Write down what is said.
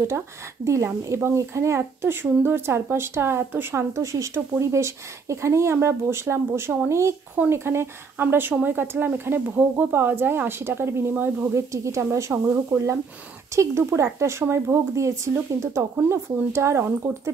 দিলাম। এবং এখানে এত সুন্দর চারপাশটা, এত শান্তশিষ্ট পরিবেশ, এখানেই আমরা বসলাম। বসে অনেকক্ষণ এখানে আমরা সময় কাটালাম। এখানে ভোগও পাওয়া যায়, 80 টাকার বিনিময়ে ভোগের টিকিট আমরা সংগ্রহ করলাম। ঠিক দুপুর 1টার সময় ভোগ দিয়েছিল, কিন্তু তখন না ফোনটা আর অন করতে